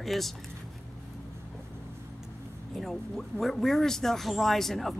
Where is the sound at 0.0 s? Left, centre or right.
Centre.